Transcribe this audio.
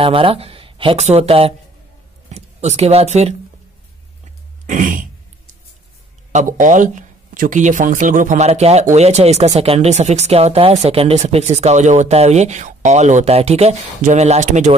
हमारा हेक्स होता है। उसके बाद फिर अब ऑल, चूंकि ये फंक्शनल ग्रुप हमारा क्या है, OH है, इसका सेकेंडरी सफिक्स क्या होता है, सेकेंडरी सफिक्स इसका जो होता है ये ऑल होता है, ठीक है, जो हमें लास्ट में जोड़।